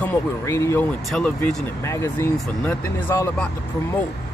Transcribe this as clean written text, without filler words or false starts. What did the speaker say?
Come up with radio and television and magazines for nothing. It's all about to promote.